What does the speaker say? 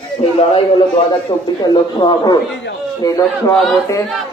সেই লড়াই হলো 2024-এর লোকসভা ভোট। সেই লোকসভা ভোটে।